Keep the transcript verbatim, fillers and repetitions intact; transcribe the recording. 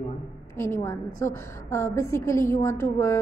Anyone. So uh, basically you want to work.